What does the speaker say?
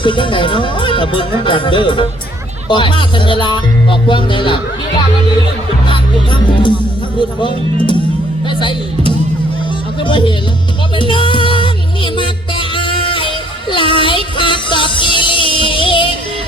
เป็นจังไดเนาะถ้าเบิ่งน้ำกันเด้อ ออกมาทันเวลา ออกกว้างไหนล่ะ พี่ลาวันนี้ลืม ทางคุณทาง พูดบ่ ไม่ใส่อีก เอาขึ้นมาเห็นแล้ว บ่เป็น น้องนี่มักแต่อาย หลายคักดอกอีหลี